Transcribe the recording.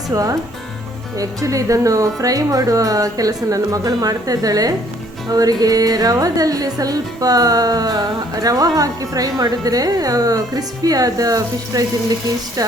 Actually ಇದನ್ನು fry ಮಾಡುವ ಕೆಲಸ ನನ್ನ ಮಗಳು ಮಾಡ್ತಾ ಇದ್ದಾಳೆ. ಅವರಿಗೆ ರವದಲ್ಲಿ ಸ್ವಲ್ಪ ರವೆ ಹಾಕಿ ಫ್ರೈ ಮಾಡಿದರೆ ಕ್ರಿಸ್ಪಿಯಾದ ಫಿಶ್ ಫ್ರೈ ತಿನ್ನಲಿಕ್ಕೆ ಇಷ್ಟ.